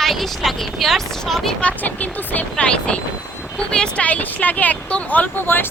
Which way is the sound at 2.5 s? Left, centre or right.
Centre.